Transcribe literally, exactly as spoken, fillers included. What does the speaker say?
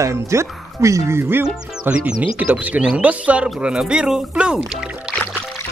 Lanjut, wiu wiu wiu. Kali ini kita bersihkan yang besar berwarna biru, blue.